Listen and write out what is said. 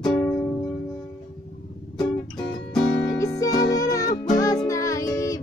And you said that I was naive.